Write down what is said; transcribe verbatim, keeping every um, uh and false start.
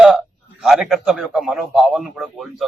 కార్యకర్తల యొక్క మనోభావాలను కూడా గౌరవించాల్సిన.